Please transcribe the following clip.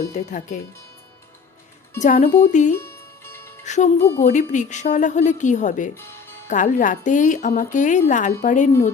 বলতে থাকে, জানো বৌদি, শম্ভু গরিব রিক্সাওয়ালা হলে কি হবে, কাল রাতেই আমাকে লালপাড়ের।